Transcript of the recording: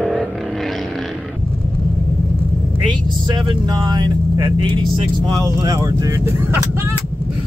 879 at 86 miles an hour, dude.